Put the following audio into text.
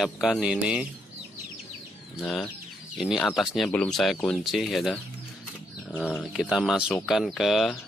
Siapkan ini. Nah, ini atasnya belum saya kunci ya dah. Nah, kita masukkan ke